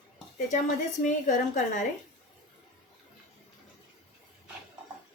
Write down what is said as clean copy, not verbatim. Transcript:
त्याच्यामध्येच मी गरम करणार आहे.